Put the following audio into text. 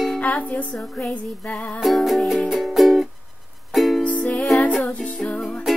I feel so crazy about it. You say I told you so.